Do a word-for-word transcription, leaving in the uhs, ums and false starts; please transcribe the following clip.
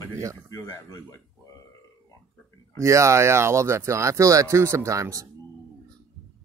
Yeah. You can feel that really like, whoa, I'm tripping. Yeah, yeah, I love that feeling. I feel that too sometimes. Ooh.